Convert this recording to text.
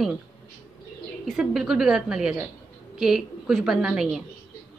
इसे बिल्कुल भी गलत ना लिया जाए कि कुछ बनना नहीं है।